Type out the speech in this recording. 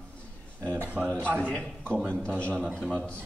Parę słów komentarza na temat.